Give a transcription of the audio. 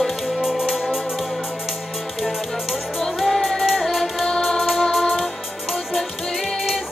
Ти благословена, бо завжди.